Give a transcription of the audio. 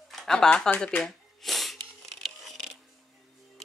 然后把它放这边。